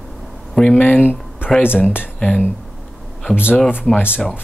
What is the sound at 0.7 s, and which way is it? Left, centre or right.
Speech, left.